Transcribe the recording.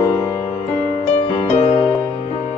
(no speech)